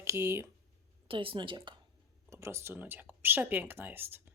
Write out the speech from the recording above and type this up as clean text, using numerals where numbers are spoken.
To jest nudziak. Po prostu nudziak. Przepiękna jest.